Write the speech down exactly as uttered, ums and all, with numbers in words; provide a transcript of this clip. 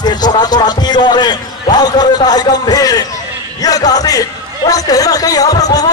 छोटा छोटा तीर और भाव कर देता है गंभीर ये गांधी और कहीं ना कहीं यहाँ पर।